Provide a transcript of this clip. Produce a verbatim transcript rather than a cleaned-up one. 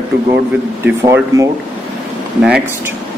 To go with default mode. Next.